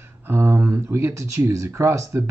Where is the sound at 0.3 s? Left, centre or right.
Right.